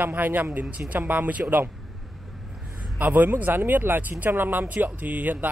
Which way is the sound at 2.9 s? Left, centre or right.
Right.